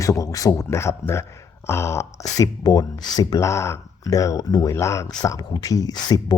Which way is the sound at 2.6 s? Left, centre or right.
Left.